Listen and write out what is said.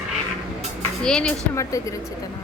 ಏನು ಯೋಚನೆ ಮಾಡ್ತಾ ಇದ್ದೀರಾ ಚೇತನ?